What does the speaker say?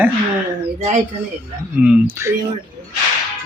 ಇದಾಯ್ತಾನೆ ಇಲ್ಲ. ಏನ್ ಮಾಡುದು?